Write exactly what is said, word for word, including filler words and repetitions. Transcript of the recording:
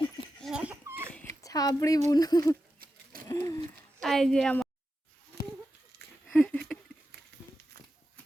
ছাপড়ি বুনু। এই যে আমার।